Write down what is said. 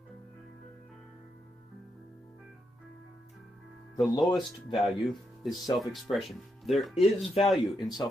The lowest value is self-expression. There is value in self.